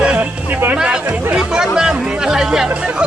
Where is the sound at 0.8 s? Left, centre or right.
Centre.